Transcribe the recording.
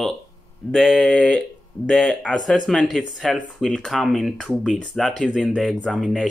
The assessment itself will come in two bits, that is in the examination.